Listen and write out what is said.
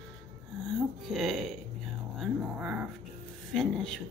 Okay, got one more to finish with.